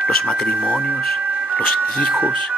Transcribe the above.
Los matrimonios, los hijos.